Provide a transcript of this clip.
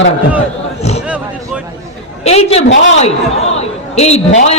করার কথা। এই যে ভয়, এই ভয়।